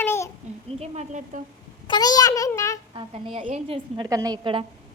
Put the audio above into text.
ఇంకేం మాట్లాడతావు? కన్నయ్య ఏం చేస్తున్నాడు కన్నయ్య ఇక్కడ?